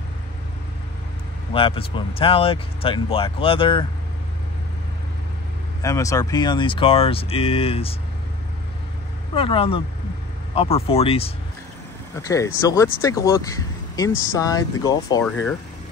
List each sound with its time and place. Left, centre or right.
1.5 s speech: centre
5.8 s speech: centre
9.3 s speech: centre